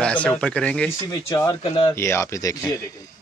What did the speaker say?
ऐसे ऊपर करेंगे, किसी में 4 कलर। ये आप ही देखें, ये देखें।